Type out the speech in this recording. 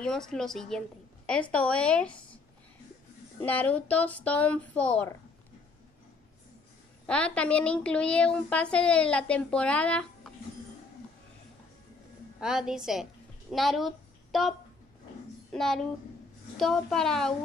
Vimos lo siguiente. Esto es Naruto Storm 4. Ah, también incluye un pase de la temporada. Ah, dice Naruto para